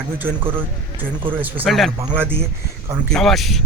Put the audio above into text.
Army join করো, join করো, special আমার বাংলা দিয়ে, কারণ কি।